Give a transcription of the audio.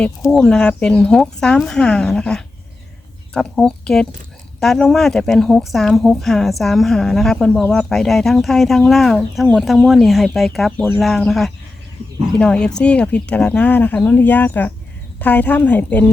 ขภูมินะคะ เป็น635นะคะ กับ67ตัดลงมาจะเป็น63 65 35นะคะเพิ่นบอกว่าไปได้ทั้งไทยทั้งลาวทั้งหมดทั้งมวลนี่ให้ไปกลับบนล่างนะคะ พี่น้อง FC กับพิจารณานะคะนนทิยากับทายถ้ำให้เป็น